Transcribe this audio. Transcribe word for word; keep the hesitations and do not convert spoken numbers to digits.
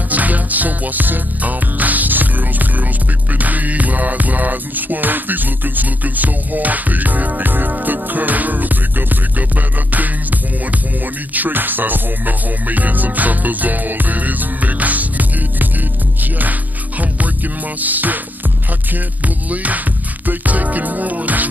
So I said, I'm girls, girls peeping me, glide, glide and swerve. These looking, looking so hard, they hit, hit the curve. Bigger, bigger, better things, horn, horny tricks. I homie, homie, and some suckers all in his mix. Get, get jacked. I'm breaking myself. I can't believe they taking Warren's.